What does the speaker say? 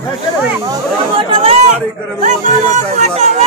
تیاری کرن۔